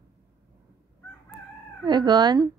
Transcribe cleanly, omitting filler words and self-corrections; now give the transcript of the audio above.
Egon?